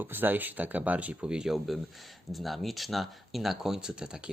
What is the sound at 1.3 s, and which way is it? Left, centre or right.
Speech, centre.